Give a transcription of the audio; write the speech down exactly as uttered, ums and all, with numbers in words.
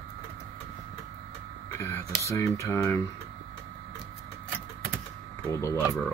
And at the same time, pull the lever.